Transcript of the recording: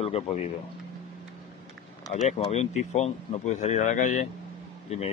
Lo que he podido. Ayer, como había un tifón, no pude salir a la calle y me